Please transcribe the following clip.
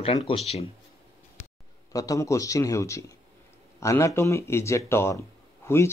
Important question. ପ୍ରଥମ question ହେଉଛି, anatomy is a term which